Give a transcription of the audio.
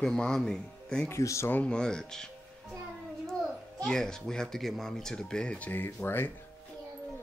Mommy, thank you so much. Yes, we have to get mommy to the bed, Jade, right?